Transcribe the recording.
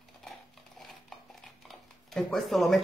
E questo lo metto.